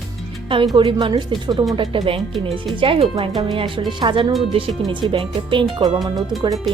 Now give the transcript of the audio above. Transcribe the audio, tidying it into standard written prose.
আমি গরিব মানুষ, তাই ছোটো মোটো একটা ব্যাংক কিনেছি। যাই হোক, ব্যাংক আমি আসলে সাজানোর উদ্দেশ্যে কিনেছি, ব্যাংকটা পেইন্ট করবো, আমার নতুন করে।